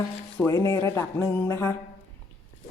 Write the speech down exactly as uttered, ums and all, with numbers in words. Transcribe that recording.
สวยในระดับหนึ่งนะคะ